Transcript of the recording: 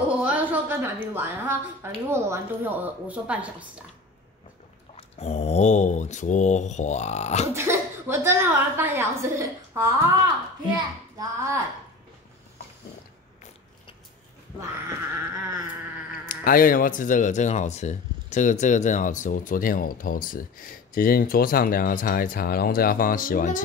我要说跟妈咪玩，然后妈咪问我玩多久，我说半小时啊。哦，说话。我真的玩半小时，好骗人！哇！阿佑，你要不要吃这个？这个好吃，这个真好吃。我昨天我偷吃。姐姐，你桌上等下擦一擦，然后再要放到洗碗机。